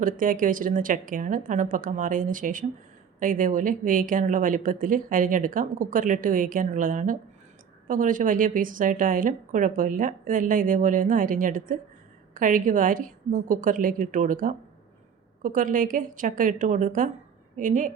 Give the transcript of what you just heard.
വൃത്തിയാക്കി വെച്ചിരുന്ന ചക്കയാണ്. തണുപ്പൊക്കെ മാറിയതിന് ശേഷം ഇതേപോലെ വേവിക്കാനുള്ള വലിപ്പത്തിൽ അരിഞ്ഞെടുക്കാം. കുക്കറിലിട്ട് വേവിക്കാനുള്ളതാണ്. അപ്പോൾ കുറച്ച് വലിയ പീസസായിട്ടായാലും കുഴപ്പമില്ല. ഇതെല്ലാം ഇതേപോലെ ഒന്ന് അരിഞ്ഞെടുത്ത് കഴുകി വാരി കുക്കറിലേക്ക് ഇട്ട് കൊടുക്കാം. കുക്കറിലേക്ക് ചക്ക ഇട്ട് കൊടുക്കാം. ഇനി